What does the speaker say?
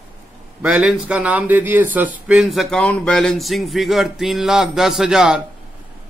Balance का नाम दे दिए suspense account balancing figure 3,10,000।